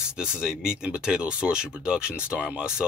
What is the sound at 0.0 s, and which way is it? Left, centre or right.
Speech, centre.